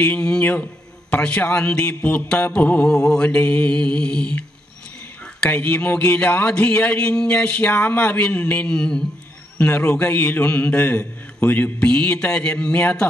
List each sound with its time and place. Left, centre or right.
0.0 s speech: centre
1.1 s music: centre
5.5 s speech: left
11.9 s music: centre